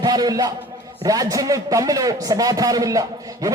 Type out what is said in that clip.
സമാധാനമില്ല, രാജ്യങ്ങൾ തമ്മിലോ സമാധാനമില്ല.